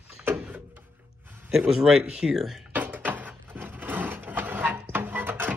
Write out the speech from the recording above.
It was right here.